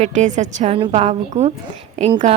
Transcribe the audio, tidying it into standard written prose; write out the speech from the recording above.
పెట్టేసి వచ్చాను బాబుకు. ఇంకా.